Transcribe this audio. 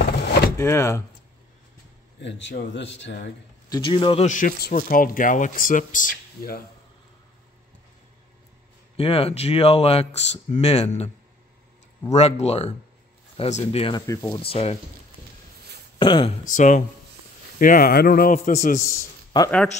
Yeah. And show this tag. Did you know those ships were called Galaxips? Yeah. Yeah, GLX Min. Regular, as Indiana people would say. So, yeah, I don't know if this is...